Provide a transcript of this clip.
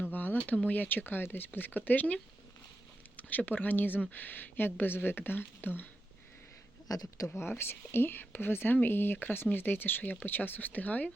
Тому я чекаю десь близько тижня, щоб організм якби звик, да, адаптувався. І повеземо. І якраз мені здається, що я по часу встигаю.